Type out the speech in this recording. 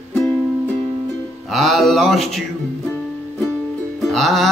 I lost you. I